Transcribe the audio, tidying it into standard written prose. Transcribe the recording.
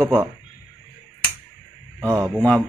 Po. Oh,